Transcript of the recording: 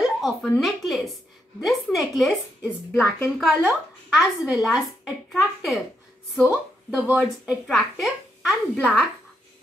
Of a necklace. This necklace is black in color as well as attractive. So the words attractive and black.